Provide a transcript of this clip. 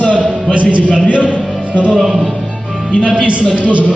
Возьмите конверт, в котором и написано, кто же.